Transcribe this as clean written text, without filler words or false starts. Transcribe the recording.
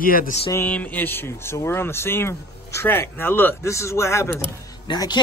He had the same issue, so we're on the same track. Now look, this is what happens. Now I can't.